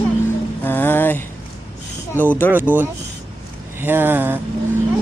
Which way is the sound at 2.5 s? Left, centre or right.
Centre.